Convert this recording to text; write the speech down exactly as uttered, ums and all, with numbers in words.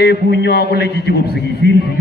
Bunyo kole chichi Kipsigisin.